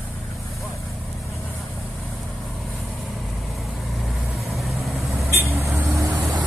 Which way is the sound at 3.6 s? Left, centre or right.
Centre.